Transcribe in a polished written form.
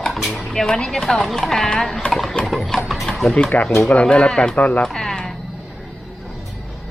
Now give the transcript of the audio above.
เดี๋ยววันนี้จะตอบลูกค้า น้ำพริกกากหมูกำลังได้รับการต้อนรับ ค่ะ